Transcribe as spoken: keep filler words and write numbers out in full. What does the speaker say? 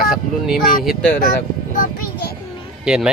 รุ่นนี้มีฮีตเตอร์ด้วยครับอืม ป๊อปปี้เย็นไหม เย็นไหม